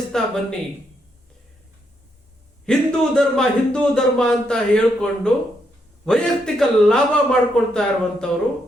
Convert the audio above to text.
ಬನ್ನಿ. ಹಿಂದೂ ಧರ್ಮ ಹಿಂದೂ ಧರ್ಮ ಅಂತ ಹೇಳ್ಕೊಂಡು ವೈಯಕ್ತಿಕ ಲಾಭ ಮಾಡ್ಕೊಳ್ತಾ ಇರುವಂತವ್ರು.